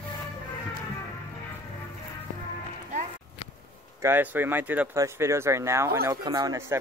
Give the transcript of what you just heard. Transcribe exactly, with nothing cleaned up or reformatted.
Guys, so we might do the plush videos right now, and it'll come out in a separate.